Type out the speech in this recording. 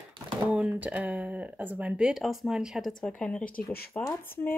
Und also mein Bild ausmalen. Ich hatte zwar keine richtige Schwarz mehr.